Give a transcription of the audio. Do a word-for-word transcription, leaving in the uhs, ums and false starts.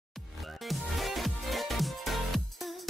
(no speech)